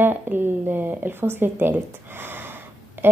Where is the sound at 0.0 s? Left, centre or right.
Right.